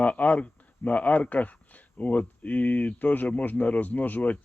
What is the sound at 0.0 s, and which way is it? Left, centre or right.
Speech, left.